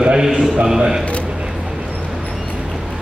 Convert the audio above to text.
बधाई, शुभकामनाएं।